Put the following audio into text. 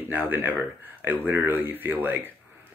Now than ever. I literally feel like